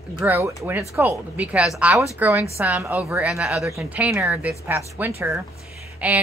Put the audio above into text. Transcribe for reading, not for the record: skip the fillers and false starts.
grow when it's cold, because I was growing some over in the other container this past winter, and